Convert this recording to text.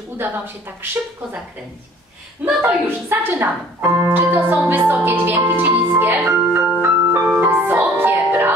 Uda Wam się tak szybko zakręcić. No to już zaczynamy. Czy to są wysokie dźwięki, czy niskie? Wysokie, brawo.